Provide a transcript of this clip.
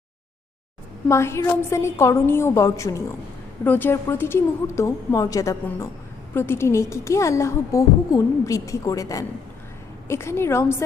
মাহে রমজানে করণীয় বর্জনীয়। রোজার প্রতিটি মুহূর্ত মর্যাদাপূর্ণ। প্রতিটি নেকিকে আল্লাহ বহুগুণ বৃদ্ধি করে দেন। এখানে রমজান।